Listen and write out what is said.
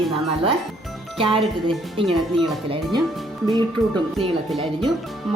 നല്ലത്. ക്യാരറ്റ് ഇത് ഇങ്ങനെ നീളത്തിലരിഞ്ഞു, ബീട്രൂട്ടും നീളത്തിലരിഞ്ഞു.